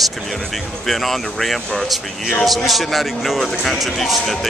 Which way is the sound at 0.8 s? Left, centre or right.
Centre.